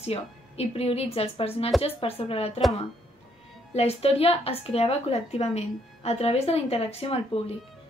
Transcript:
I prioritza els personatges per sobre la trama. La història es creava col·lectivament, a través de la interacció amb el públic.